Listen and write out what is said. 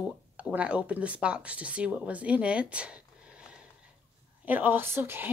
When I opened this box to see what was in it, it also